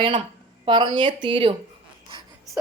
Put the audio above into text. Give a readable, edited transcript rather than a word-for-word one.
പറയണം, പറഞ്ഞേ തീരൂ.